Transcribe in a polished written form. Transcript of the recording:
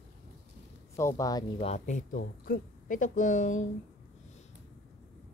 そばにはベトくん、ベトくん。